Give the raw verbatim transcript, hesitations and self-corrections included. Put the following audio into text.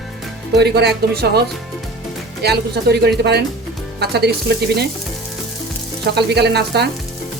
তৈরি করা একদমই সহজ। এই আলু কুলচা তৈরি করে নিতে পারেন বাচ্চাদের স্কুলের টিফিনে, সকাল বিকালের নাস্তা।